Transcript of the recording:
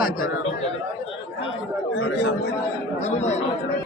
सांगताय?